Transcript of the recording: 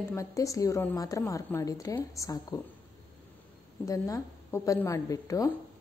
ಮತ್ತು sleeve round ಮಾತ್ರ mark ಮಾಡಿದರೆ ಸಾಕು. ಇದನ್ನು ಓಪನ್ ಮಾಡಿಬಿಟ್ಟು.